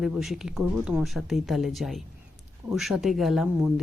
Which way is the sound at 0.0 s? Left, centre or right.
Centre.